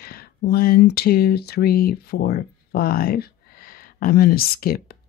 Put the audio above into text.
1, 2, 3, 4, 5. I'm going to skip.